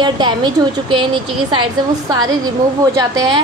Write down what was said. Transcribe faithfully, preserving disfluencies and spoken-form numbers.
Damage हो चुके हैं नीचे की साइड से, वो सारे रिमूव हो जाते हैं।